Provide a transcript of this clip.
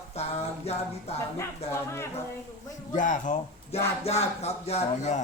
ตาญาตินี่ตาลุกแดงเลยครับ หนูไม่รู้ ย่าเขา ญาติญาติครับญาติครับ อ๋อย่า